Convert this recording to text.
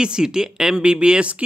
सीटें MBBS की।